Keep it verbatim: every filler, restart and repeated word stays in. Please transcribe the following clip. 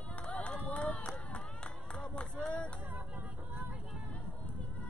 That'll work. Double six.